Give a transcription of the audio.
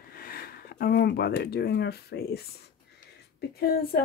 I won't bother doing her face because I